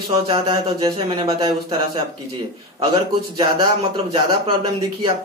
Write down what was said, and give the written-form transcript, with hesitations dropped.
100 चाहता है तो जैसे मैंने बताया उस तरह से आप कीजिए। अगर कुछ ज्यादा मतलब ज्यादा प्रॉब्लम दिखी।